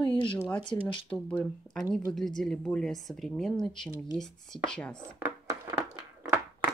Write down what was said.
И желательно, чтобы они выглядели более современно, чем есть сейчас.